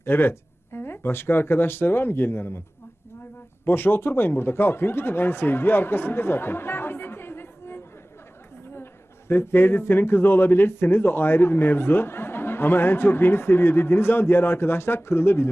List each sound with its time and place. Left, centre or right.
0.0 s speech: left
3.7 s speech: left